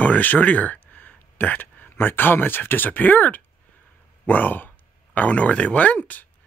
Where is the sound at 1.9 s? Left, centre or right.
Left.